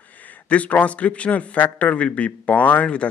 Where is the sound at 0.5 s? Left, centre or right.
Left.